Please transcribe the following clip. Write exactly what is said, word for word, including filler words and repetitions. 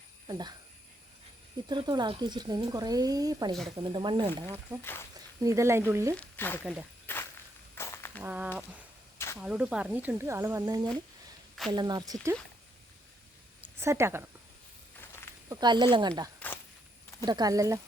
കണ്ട, ഇത്രത്തോളം ആക്കി വെച്ചിട്ടുണ്ടെങ്കിൽ കുറേ പണി കിടക്കുന്നുണ്ട്. മണ്ണ് കണ്ട നിറച്ച്. ഇനി ഇതെല്ലാം അതിന്റെ ഉള്ളിൽ നിറക്കണ്ടേ. ആളോട് പറഞ്ഞിട്ടുണ്ട്. ആൾ വന്നു കഴിഞ്ഞാൽ ഇതെല്ലാം നിറച്ചിട്ട് സെറ്റാക്കണം. അപ്പോൾ കല്ലെല്ലാം കണ്ട, ഇവിടെ കല്ലെല്ലാം.